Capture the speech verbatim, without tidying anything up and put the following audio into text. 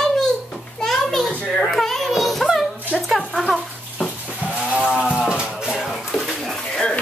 Mommy, Mommy, Okay. Come on, let's go. I'll help. Ah, look at how clean that hair.